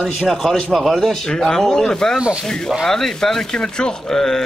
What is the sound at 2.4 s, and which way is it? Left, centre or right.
Speech, centre.